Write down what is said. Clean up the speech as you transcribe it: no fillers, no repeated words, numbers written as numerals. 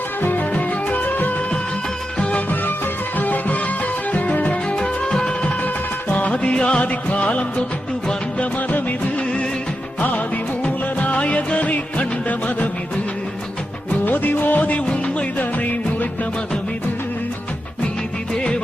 ஆதி ஆதி காலம் தொட்டு வந்த மதம் இது, ஆதி மூல நாயகனை கண்ட மதம் இது, ஓதி ஓதி உண்மைதனை உரைத்த மதம் இது, நீதி தேவ.